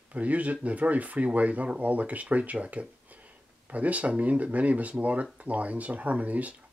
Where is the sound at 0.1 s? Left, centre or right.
Right.